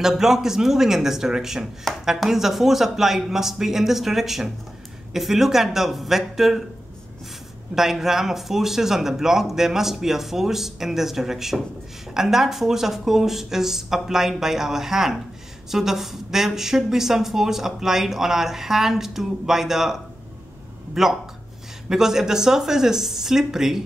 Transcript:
The block is moving in this direction. That means the force applied must be in this direction. If you look at the vector diagram of forces on the block, there must be a force in this direction. And that force, of course, is applied by our hand. So there should be some force applied on our hand by the block. Because if the surface is slippery,